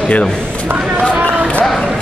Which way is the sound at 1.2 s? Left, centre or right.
Left.